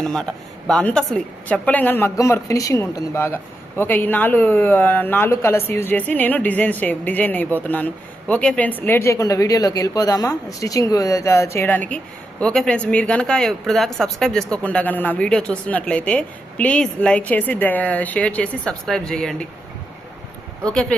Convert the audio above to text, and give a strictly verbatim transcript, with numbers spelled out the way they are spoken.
అనమాట. అంత అసలు చెప్పలేం కానీ మగ్గం వర్క్ ఫినిషింగ్ ఉంటుంది బాగా. ఓకే, ఈ నాలుగు నాలుగు కలర్స్ యూజ్ చేసి నేను డిజైన్ చే డిజైన్ అయిపోతున్నాను. Okay friends, late చేయకుండా వీడియోలోకి వెళ్ళిపోదామా స్టిచ్చింగ్ చేయడానికి? ఓకే ఫ్రెండ్స్, మీరు కనుక ఇప్పుడు దాకా సబ్స్క్రైబ్ చేసుకోకుండా కనుక నా వీడియో చూస్తున్నట్లయితే ప్లీజ్ లైక్ చేసి, షేర్ చేసి, సబ్స్క్రైబ్ చేయండి. Okay friends.